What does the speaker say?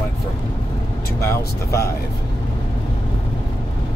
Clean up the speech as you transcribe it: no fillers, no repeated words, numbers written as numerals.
Went from 2 miles to 5.